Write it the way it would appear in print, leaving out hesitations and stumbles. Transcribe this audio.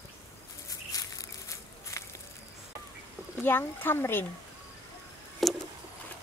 Yang Thamrin.